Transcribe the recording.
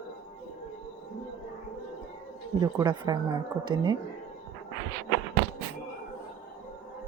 ಇದು ಕೂಡ ಫ್ರೈ ಮಾಡ್ಕೋತೀನಿ.